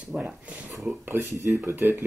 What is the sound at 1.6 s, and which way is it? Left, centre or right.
Speech, right.